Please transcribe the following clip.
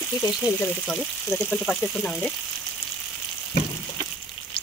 ఈ పేస్ట్ని ఇందులో వేసేసుకోవాలి. ఇది వచ్చేసి కొంచెం పసుపు వేసుకుంటున్నామండి.